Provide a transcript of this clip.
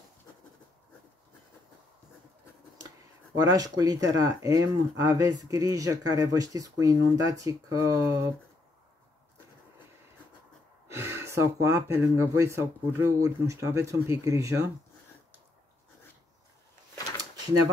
Oraș cu litera M, aveți grijă care vă știți cu inundații că sau cu ape lângă voi sau cu râuri, nu știu, aveți un pic grijă. Cineva